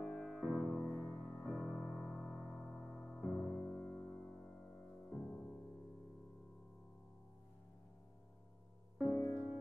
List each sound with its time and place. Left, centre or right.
0.0 s music: centre
0.9 s music: left
9.0 s music: left